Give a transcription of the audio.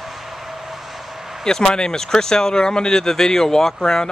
Yes, my name is Chris Elder. I'm going to do the video walk around